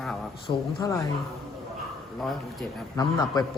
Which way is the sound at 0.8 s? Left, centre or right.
Centre.